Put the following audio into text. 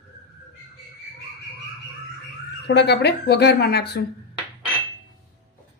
થોડાક આપણે વઘારમાં નાખશું.